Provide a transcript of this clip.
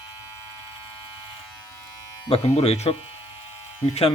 Bakın burayı çok mükemmel.